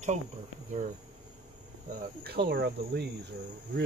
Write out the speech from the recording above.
October, their color of the leaves are